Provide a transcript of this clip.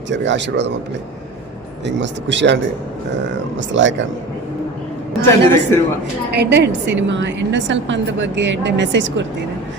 ಪಿಕ್ಚರ್ಗೆ ಆಶೀರ್ವಾದ ಮಲ್ಪಲೆ. ಈಗ ಮಸ್ತ್ ಖುಷಿ ಆಂಡ್, ಮಸ್ತ್ ಲಾಯಕ್ ಆಂಡ್. ಸಿನಿಮಾ? ಎಡ್ಡೆ ಸಿನಿಮಾ. ಎಂಡೋಸಲ್ಫಾನ್ದ ಬಗ್ಗೆ ಎಡ್ಡೆ ಮೆಸೇಜ್ ಕೊಡ್ತೀರ.